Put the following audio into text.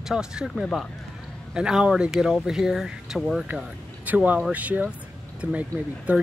It took me about an hour to get over here to work a 2-hour shift to make maybe